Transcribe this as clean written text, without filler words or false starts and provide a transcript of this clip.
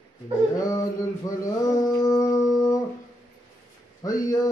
حي على الفلاح، حي.